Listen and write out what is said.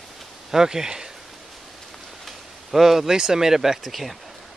Okay. Well, at least I made it back to camp.